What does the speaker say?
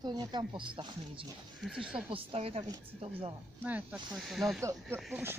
To někam postav nejdřív. Musíš to postavit, abych si to vzala. Ne, takhle to. No to už.